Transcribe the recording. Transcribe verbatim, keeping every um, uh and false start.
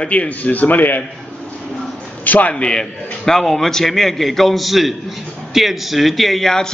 电池什么联？串联。那么我们前面给公式，电池电压。